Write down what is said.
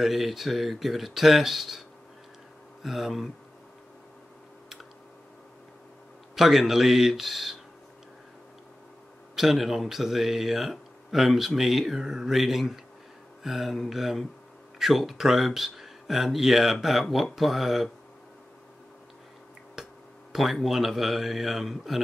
Ready to give it a test. Plug in the leads, turn it on to the ohmmeter reading, and short the probes, and yeah, about what 0.1 of an